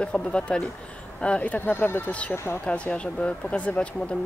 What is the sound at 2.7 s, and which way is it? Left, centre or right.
Speech, centre.